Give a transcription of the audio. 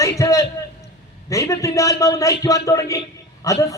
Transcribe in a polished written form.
നയിച്ചത്. ദൈവത്തിന്റെ ആത്മാവ് നയിക്കുവാൻ തുടങ്ങി. അത്.